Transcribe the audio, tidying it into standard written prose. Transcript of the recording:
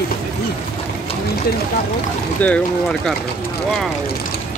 Mira cómo va el carro. ¡Wow!